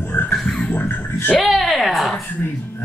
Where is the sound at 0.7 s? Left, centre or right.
Left.